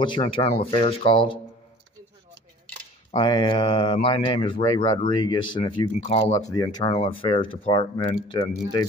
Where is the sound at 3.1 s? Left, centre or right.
Centre.